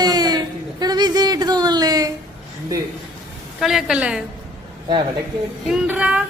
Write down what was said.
ഇവിടെ വിജയായിട്ട് തോന്നല്ലേ? കളിയാക്കല്ലേ? ഇൻട്രാ.